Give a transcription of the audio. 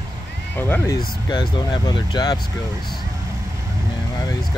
Well, a lot of these guys don't have other job skills. I mean, a lot of these guys.